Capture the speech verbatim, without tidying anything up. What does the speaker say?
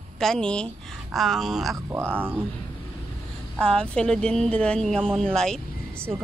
Kani ang ako ang uh, philodendron nga moonlight. So.